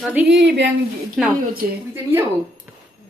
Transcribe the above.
কি ব্যাং কি হচ্ছে? নিয়ে যাবো।